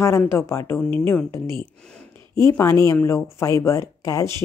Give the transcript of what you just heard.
ఆహారంతో పాటు నిండి ఉంటుంది. ఈ పానీయంలో ఫైబర్, కాల్షియం.